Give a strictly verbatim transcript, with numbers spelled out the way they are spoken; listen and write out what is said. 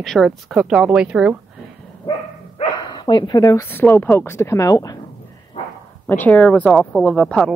Make sure it's cooked all the way through. Waiting for those slow pokes to come out. My chair was all full of a puddle.